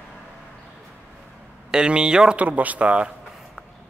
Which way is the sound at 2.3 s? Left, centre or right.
Right.